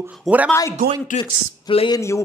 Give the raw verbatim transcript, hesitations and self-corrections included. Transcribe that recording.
What am I going to explain you?